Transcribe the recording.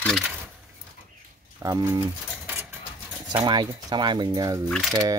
Sáng mai chứ, sáng mai mình gửi xe.